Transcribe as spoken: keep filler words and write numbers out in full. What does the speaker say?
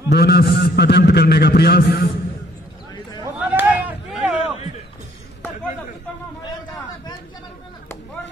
Bonus attempt करने का प्रयास।